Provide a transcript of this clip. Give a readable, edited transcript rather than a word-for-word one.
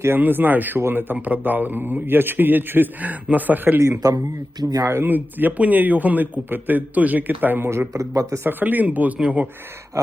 Я не знаю, що вони там продали. Я щось на Сахалін там піняю. Ну, Японія його не купить. Той же Китай може придбати Сахалін, бо з нього.